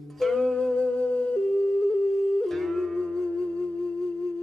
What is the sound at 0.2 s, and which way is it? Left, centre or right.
Music, centre.